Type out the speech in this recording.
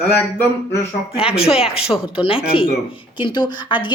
তাহলে একদম সব কিছু 100 100 হতো নাকি? একদম। কিন্তু আজকে।